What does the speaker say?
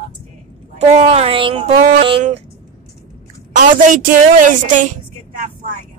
Boring, boring. All they do is they get that flag.